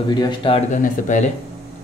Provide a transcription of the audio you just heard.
Video start करने से पहले।